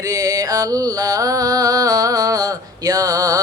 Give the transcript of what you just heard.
আল্লাহ, ইয়া।